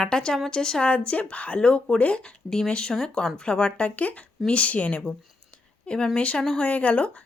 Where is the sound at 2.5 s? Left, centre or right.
Centre.